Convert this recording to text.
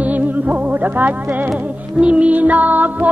님 보러 갈세 님이 나.